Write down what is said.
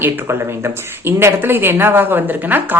ஏற்றுக்கொள்ள வேண்டும். இந்த இடத்துல இது என்னவாக வந்திருக்குன்னா